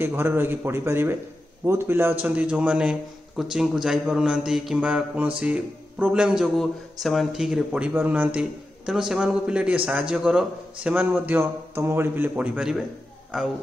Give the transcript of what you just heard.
ଘରେ ରହିକି ପଢ଼ିପାରିବେ। ବହୁତ ପିଲା ଅଛନ୍ତି ଯେଉଁମାନେ କୋଚିଂକୁ ଯାଇପାରୁନାହାନ୍ତି କିମ୍ବା କୌଣସି ପ୍ରୋବ୍ଲେମ୍ ଯୋଗୁଁ ସେମାନେ ଠିକ୍ରେ ପଢ଼ିପାରୁନାହାନ୍ତି। ତେଣୁ ସେମାନଙ୍କୁ ପିଲା ଟିକେ ସାହାଯ୍ୟ କର, ସେମାନେ ମଧ୍ୟ ତୁମ ଭଳି ପିଲେ ପଢ଼ିପାରିବେ। ଆଉ।